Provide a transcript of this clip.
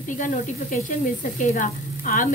का नोटिफिकेशन मिल सकेगा। आप।